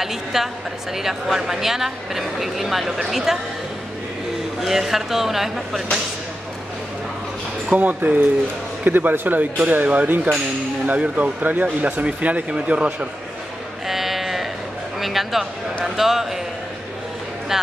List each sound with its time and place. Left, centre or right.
0.0 s a sound: centre
0.9 s speech: centre
4.6 s speech: centre
7.7 s speech: right
10.9 s speech: right
13.8 s sheep: centre
15.0 s a sound: centre